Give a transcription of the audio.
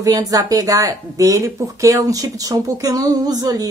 Venho desapegar dele porque é um tipo de shampoo que eu não uso ali.